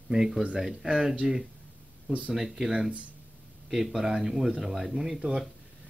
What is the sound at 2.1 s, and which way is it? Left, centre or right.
Speech, right.